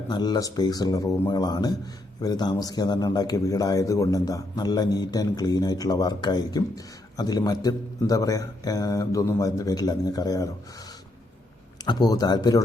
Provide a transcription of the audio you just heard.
നല്ല സ്പേസുള്ള റൂമുകളാണ്. ഇവർ താമസിക്കാൻ തന്നെ ഉണ്ടാക്കിയ വീടായത് കൊണ്ട് എന്താ നല്ല neat and clean ആയിട്ടുള്ള വർക്കായിരിക്കും. അതിൽ മറ്റ് എന്താ പറയുക ഇതൊന്നും വരില്ല, നിങ്ങൾക്കറിയാമല്ലോ. അപ്പോൾ താല്പര്യമുള്ള